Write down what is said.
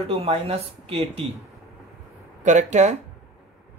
To minus kt, correct है।